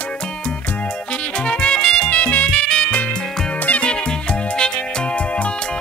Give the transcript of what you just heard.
(no speech)